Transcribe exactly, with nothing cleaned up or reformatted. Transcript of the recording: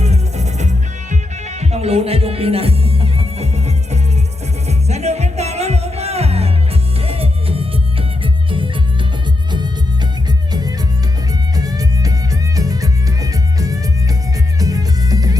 ต้องรู้นะยุคนี้นะ สนุกกันต่อแล้วผมมา